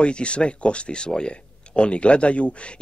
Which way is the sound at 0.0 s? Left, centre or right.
Left.